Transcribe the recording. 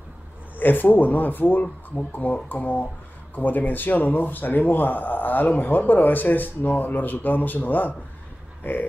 Es fútbol, ¿no? Es fútbol, como te menciono, ¿no? Salimos a dar lo mejor, pero a veces no, los resultados no se nos dan.